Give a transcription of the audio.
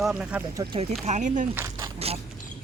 รอบนะครับเดี๋ยวชดเชยทิศทางนิดนึงนะครับ